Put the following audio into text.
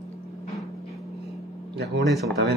じゃあほうれん草も食べ